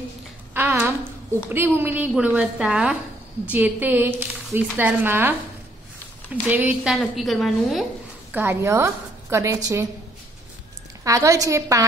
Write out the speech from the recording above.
આમ ઉપરી ભૂમિની ગુણવત્તા જે તે વિસ્તારમાં જૈવવિવિધતા નક્કી કરવાનું કાર્ય કરે છે. આગળ છે.